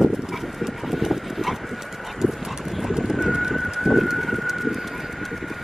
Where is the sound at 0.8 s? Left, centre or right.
Centre.